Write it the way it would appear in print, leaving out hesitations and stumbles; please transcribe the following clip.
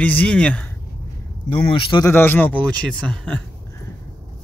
Резине. Думаю, что-то должно получиться.